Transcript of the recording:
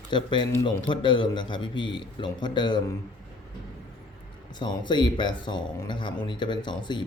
จะเป็นหลวงพ่อเดิมนะครับพี่ๆหลวงพ่อเดิม2482นะครับองค์นี้จะเป็น24